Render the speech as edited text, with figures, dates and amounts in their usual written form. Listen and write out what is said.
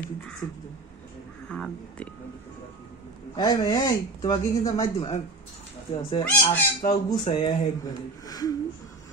হাত দে। এই মেয়ে, এই তোমাকে কিন্তু মার দিব। আত্মাও গুছাই একবারে।